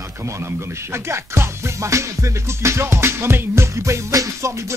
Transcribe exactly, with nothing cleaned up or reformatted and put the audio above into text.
Now, come on, I'm gonna show. I got caught with my hands in the cookie jar. My main Milky Way lady saw me with.